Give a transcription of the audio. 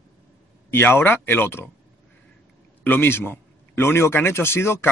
Y ahora el otro. Lo mismo. Lo único que han hecho ha sido